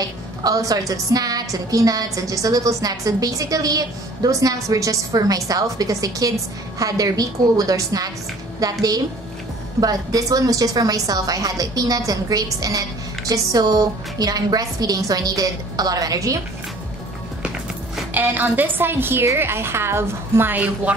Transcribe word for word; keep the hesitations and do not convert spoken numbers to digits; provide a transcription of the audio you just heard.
All sorts of snacks and peanuts and just a little snacks. And basically, those snacks were just for myself because the kids had their Be Cool with their snacks that day. But this one was just for myself. I had like peanuts and grapes in it, just so, you know, I'm breastfeeding, so I needed a lot of energy. And on this side here, I have my water.